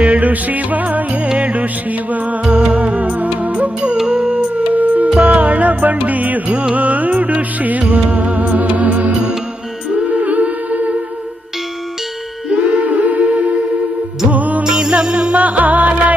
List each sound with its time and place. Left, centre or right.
0.0 s music: right
3.8 s music: centre
12.5 s music: right
14.6 s music: centre
15.4 s music: right